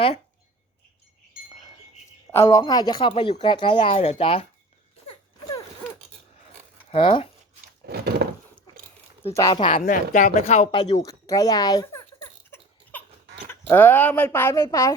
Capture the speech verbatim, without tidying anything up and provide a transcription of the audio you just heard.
เอาร้องไห้จะเข้าไปอยู่กับยายเหรอจ๊ะ ฮะ พี่ตาถามเนี่ยจะไปเข้าไปอยู่กับยาย เออ ไม่ไปไม่ไป